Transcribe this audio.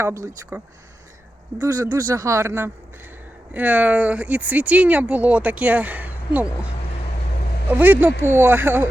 Яблучко. Дуже-дуже гарна. І цвітіння було таке, ну, видно по